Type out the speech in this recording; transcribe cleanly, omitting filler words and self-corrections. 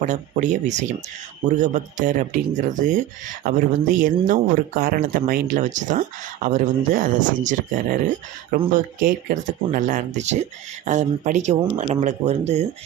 படக்கூடிய விஷயம். முருக பக்தர் அப்படிங்கிறது அவர் வந்து என்ன ஒரு காரணத்தை மைண்டில் வச்சு தான் அவர் வந்து அதை செஞ்சுருக்காரு. ரொம்ப கேட்குறதுக்கும் நல்லா இருந்துச்சு. அதை படிக்கவும் நம்மளுக்கு வந்து.